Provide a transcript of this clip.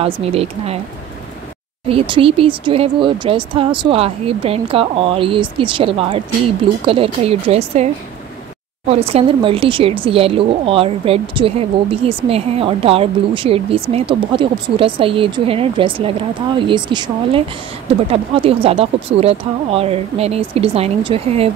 लाजमी देखना है। ये 3 पीस जो है वो ड्रेस था सुहाहे ब्रांड का और ये इसकी शलवार थी, ब्लू कलर का ये ड्रेस है और इसके अंदर multi shades yellow और रेड जो है वो भी इसमें है और dark blue shade भी इसमें है। तो बहुत ही खूबसूरत सा ये जो है ना ड्रेस लग रहा था। और ये इसकी शॉल है, दुपट्टा बहुत ही ज़्यादा खूबसूरत था और मैंने इसकी डिज़ाइनिंग जो है।